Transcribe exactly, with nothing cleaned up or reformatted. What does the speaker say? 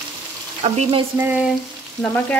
अभी मैं इसमें नमक।